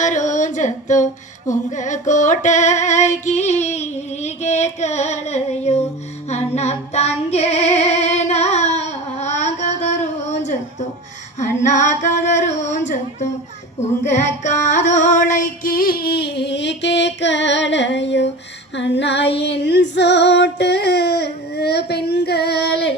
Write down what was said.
சத்தம் உங்க கோட்டைக்கு கேட்கலையோ அண்ணா தங்கே நான் கதரும் சத்தம் அண்ணா கதரும் சத்தம் உங்க காதோலைக்கு கேட்கலையோ அண்ணா என் சோட்டு பெண்கள்.